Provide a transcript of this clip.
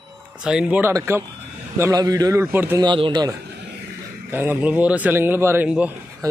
Sign board അടക്കം നമ്മൾ ആ വീഡിയോയിൽ ഉൾപ്പെടുത്തുന്നത് അതുകൊണ്ടാണ്. കാരണം നമ്മളിപ്പോൾ ഓരോ സ്ഥലങ്ങൾ പറയുമ്പോൾ.